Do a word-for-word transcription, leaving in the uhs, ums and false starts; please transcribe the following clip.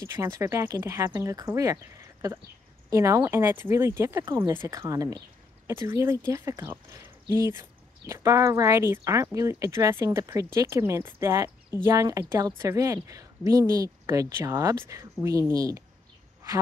To transfer back into having a career. 'Cause, you know, and it's really difficult in this economy. It's really difficult. These far righties aren't really addressing the predicaments that young adults are in. We need good jobs. We need